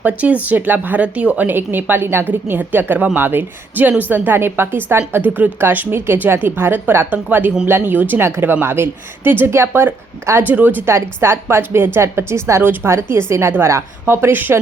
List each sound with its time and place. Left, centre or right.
0.0 s a woman's voice: centre
10.9 s a woman's voice: right